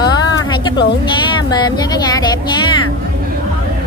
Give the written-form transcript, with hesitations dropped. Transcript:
Hàng chất lượng nha, mềm nha cả nhà, đẹp nha.